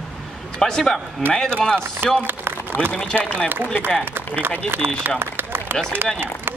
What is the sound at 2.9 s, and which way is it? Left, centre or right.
Speech, left.